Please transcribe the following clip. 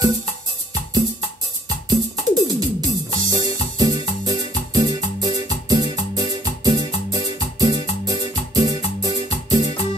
(no speech)